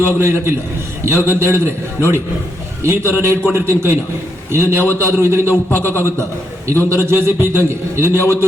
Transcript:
ಇವಾಗಲೂ ಇರಕ್ಕಿಲ್ಲ. ಯಾಕಂತ ಹೇಳಿದ್ರೆ ನೋಡಿ, ಈ ತರನೇ ಇಟ್ಕೊಂಡಿರ್ತೀನಿ ಕೈನ. ಇದನ್ನ ಯಾವತ್ತಾದ್ರೂ ಇದರಿಂದ ಉಪ್ಪು ಹಾಕಕ್ಕಾಗುತ್ತಾ? ಇದೊಂಥರ JCB ಇದ್ದಂಗೆ. ಇದನ್ನ ಯಾವತ್ತೂ.